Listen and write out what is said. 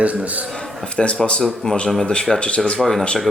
Business. W ten sposób możemy doświadczyć rozwoju naszego.